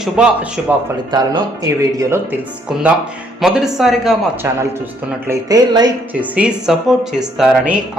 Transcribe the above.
శుభ అశుభ ఫలితాలను ఈ వీడియోలో తెలుసుకుందాం. మొదటిసారిగా మా ఛానల్ చూస్తున్నట్లయితే లైక్ చేసి సపోర్ట్ చేస్తారని